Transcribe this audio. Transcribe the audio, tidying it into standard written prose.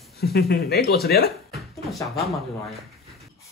那多吃点来，这么下饭吗？这玩意儿。